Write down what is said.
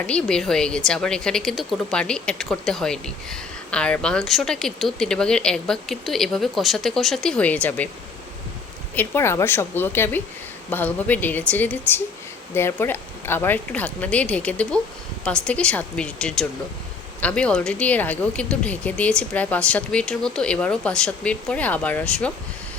বের হয়ে গেছে। আমার এখানে কিন্তু কোনো পানি অ্যাড করতে হয়নি। আর মাংসটা কিন্তু 3 ভাগের 1 ভাগ কিন্তু এভাবে কষাতে কষাতে হয়ে যাবে। এরপর আবার সবগুলোকে আমি ভালোভাবে নেড়ে চেড়ে দিচ্ছি। দেওয়ার পরে আবার একটু ঢাকনা দিয়ে ঢেকে দেবো 5 থেকে 7 মিনিটের জন্য। আমি অলরেডি এর আগেও কিন্তু ঢেকে দিয়েছি প্রায় 5-7 মিনিটের মতো। এবারও 5-7 মিনিট পরে আবার আসলাম।